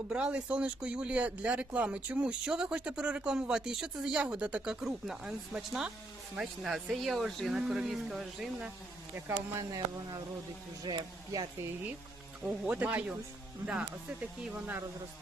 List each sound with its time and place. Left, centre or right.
0.1 s speech: centre
9.1 s speech: right
10.8 s speech: right
12.5 s speech: centre